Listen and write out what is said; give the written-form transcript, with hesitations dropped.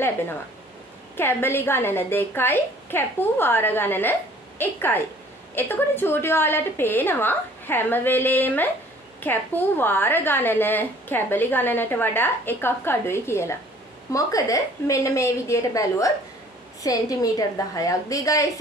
ලැබෙනවා. කැබලි ගණන 2යි, කැපූ වාර ගණන 1යි. එතකොට චූටි ඔයාලට පේනවා හැම වෙලේම කැපූ වාර ගණන කැබලි ගණනට වඩා එකක් අඩුයි කියලා. මොකද මෙන්න මේ විදියට බැලුවොත් සෙන්ටිමීටර් 10ක් දිගයි.